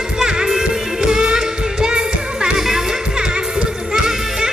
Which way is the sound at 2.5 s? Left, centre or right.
Centre.